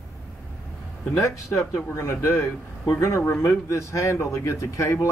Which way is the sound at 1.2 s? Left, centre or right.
Left.